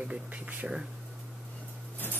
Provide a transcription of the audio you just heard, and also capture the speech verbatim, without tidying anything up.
Good picture.